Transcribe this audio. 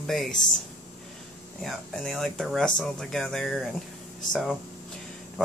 Base. Yeah, and they like to wrestle together, and so.